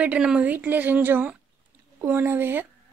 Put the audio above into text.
நம்ம வீட்டிலே செஞ்சோம் ஓனாவே.